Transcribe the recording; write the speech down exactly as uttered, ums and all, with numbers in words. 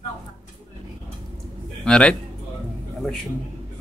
Am I right? Election.